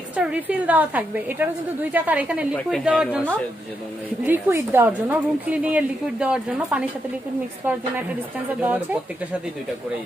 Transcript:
Extra refill দেওয়া থাকবে। এটারও কিন্তু 2 টাকার। এখানে লিকুইড দেওয়ার জন্য, রুম ক্লিনিং এর লিকুইড দেওয়ার জন্য, পানির সাথে লিকুইড মিক্স করার জন্য একটা ডিসপেন্সার দেওয়া আছে। প্রত্যেকটার সাথেই দুইটা করে।